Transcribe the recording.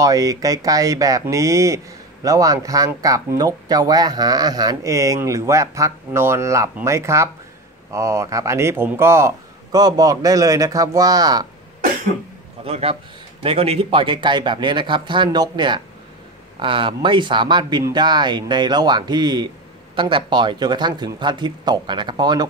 ล่อยไกลๆแบบนี้ ระหว่างทางกลับนกจะแวะหาอาหารเองหรือแวะพักนอนหลับไหมครับ อ๋อครับ อันนี้ผมก็บอกได้เลยนะครับว่า ขอโทษครับ ในกรณีที่ปล่อยไกลๆแบบนี้นะครับ ถ้านกเนี่ย ไม่สามารถบินได้ในระหว่างที่ตั้งแต่ปล่อยจนกระทั่งถึงพระอาทิตย์ตกนะครับ เพราะว่านก